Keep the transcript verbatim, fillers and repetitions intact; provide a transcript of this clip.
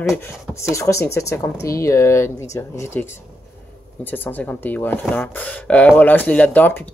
C'est, je crois que c'est une sept cent cinquante Ti euh, Nvidia G T X. Une sept cent cinquante Ti, ouais, un truc dans euh, voilà, je l'ai là-dedans. Puis.